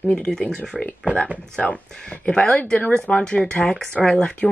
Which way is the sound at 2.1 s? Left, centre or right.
Left.